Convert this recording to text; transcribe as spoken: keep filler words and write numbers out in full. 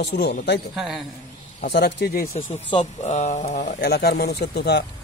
শুরু হলো, তাই তো? হ্যাঁ হ্যাঁ হ্যাঁ। আশা রাখছি যে শেষ উৎসব আহ, এলাকার মানুষের তথা।